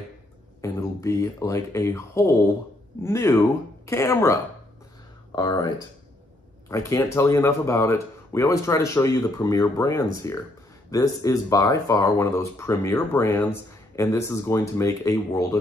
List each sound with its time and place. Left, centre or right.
0.6 s speech: centre
6.7 s speech: centre